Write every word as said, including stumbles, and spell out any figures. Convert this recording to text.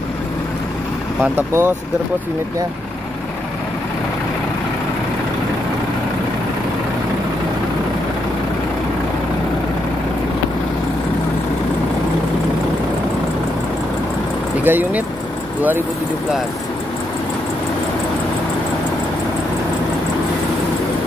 Mantap bos, seger bos unitnya. Tiga unit dua ribu tujuh belas.